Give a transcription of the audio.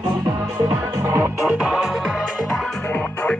(no speech)